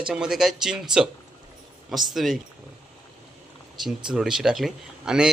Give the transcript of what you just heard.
त्याच्यामध्ये काय चिंच, मस्त वेग चिंच थोडीशी टाकली आणि.